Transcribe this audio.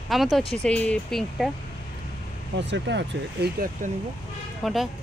আমার তো ଅଛି ସେଇ ପିଙ୍କଟା। ହଁ, ସେଟା আছে, এইটা একটা নিব। কোনটা?